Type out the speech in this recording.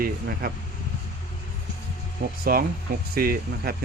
นะครับ 62 64นะครับ